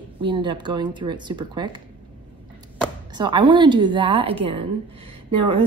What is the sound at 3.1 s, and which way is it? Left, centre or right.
A woman's voice, centre.